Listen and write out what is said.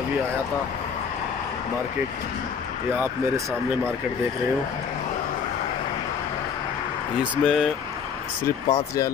अभी आया था मार्केट, ये आप मेरे सामने मार्केट देख रहे हो। इसमें सिर्फ 5 रियाल।